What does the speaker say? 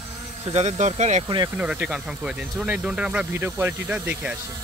তো যাদের দরকার এখনই অর্ডারটি কনফার্ম করে দিন। চলুন এই ড্রোনটার আমরা ভিডিও কোয়ালিটিটা দেখে আসি।